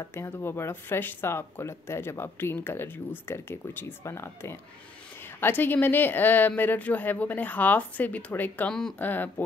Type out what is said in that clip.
हैं तो वो बड़ा फ्रेश सा आपको लगता है जब आप green colour use करके कोई चीज़ बनाते हैं। अच्छा, ये मैंने मिरर जो है वो मैंने हाफ से भी थोड़े कम।